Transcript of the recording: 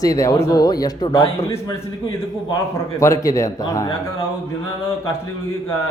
ಇದೆ ಅವ್ರಿಗೂ ಎಷ್ಟು ಡಾಕ್ಟರ್ ಇಂಗ್ಲೀಷ್ ಮೆಡಿಸಿನ್ಗೂ ಇದಕ್ಕೂ ಭಾಳ ಫರಕ್ ಐತೆ. ಫರ್ಕ್ ಇದೆ ಅಂತ. ಯಾಕಂದ್ರೆ ಅವು ದಿನಾಲು ಕಾಸ್ಟ್ಲಿ ಗುಳಿಗೆ.